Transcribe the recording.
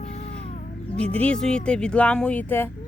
Відрізуєте, відламуєте.